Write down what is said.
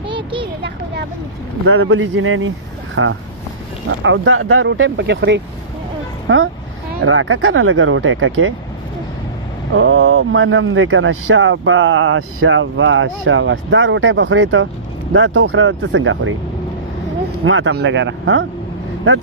دا د بلې جینۍ نی. ها، او دا روټۍ هم پکې خورې؟ ها، راکه که نه لږه روټۍ ککې. او منم دې که نه. شاباش شاباش شاباش. دا روټۍ به خورې ته؟ دا ته وخوره، ته څنګه خورې؟ ما ته هم لږه را. ها.